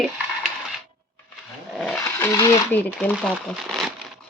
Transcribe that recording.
இது எப்படி இருக்குன்னு பார்ப்போம்.